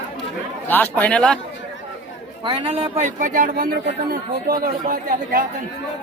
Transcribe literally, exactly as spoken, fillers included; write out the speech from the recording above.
Last final? Final ಅಪ್ಪ, ಇಪ್ಪತ್ತೆರಡು ಬಂದ್ರೆ ಕೊಡ್ತಾನೆ. ಫೋಟೋ ಹೊಡ್ಕೊಳಕ್ಕೆ ಅದಕ್ಕೆ ಹೇಳ್ತಾನೆ.